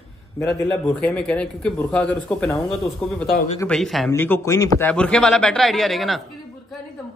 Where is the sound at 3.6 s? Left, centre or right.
Centre.